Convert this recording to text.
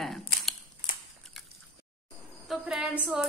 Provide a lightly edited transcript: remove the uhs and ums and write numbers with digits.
तो फ्रेंड्स हो।